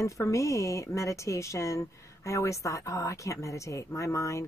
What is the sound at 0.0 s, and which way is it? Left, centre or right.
Speech, left.